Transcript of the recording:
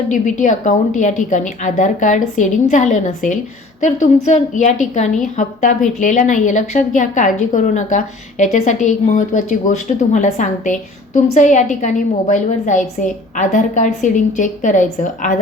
DBT account या ठिकाणी आधार card सेडिंग झालं नसेल तर तुमचं या ठिकाणी हप्ता भेटलेला नाही आहे. लक्षात घ्या, काळजी करू नका. याच्यासाठी एक महत्त्वाची गोष्ट तुम्हाला सांगते. तुमचं या ठिकाणी मोबाईलवर जायचे, आधार card seeding check करायचं. आधार.